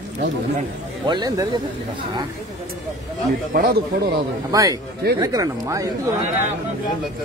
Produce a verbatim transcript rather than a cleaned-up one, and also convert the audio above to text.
వాళ్ళేం జరిగేది? పడదు, ఫోటో రాదు. అబ్బాయి, వెనక్కి రండమ్మా, ఎందుకు?